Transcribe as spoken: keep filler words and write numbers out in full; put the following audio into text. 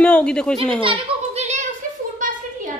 में होगी देखो इसमें। हाँ। बेचारे कोको के लिए उसके फूड बास्केट लिया।